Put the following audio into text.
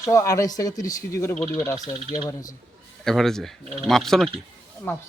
128 থেকে 30 কেজি করে body weight আছে আর কি এভারেজে। এভারেজে মাপছো নাকি? মাপ।